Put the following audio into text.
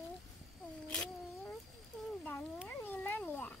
Dani ni mani ya.